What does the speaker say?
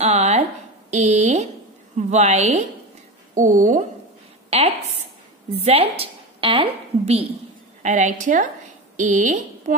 Are A, Y, O, X, Z and B. I write here A.